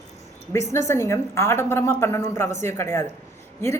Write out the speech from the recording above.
பிஸ்னஸை நீங்கள் ஆடம்பரமாக பண்ணணுன்ற அவசியம் கிடையாது.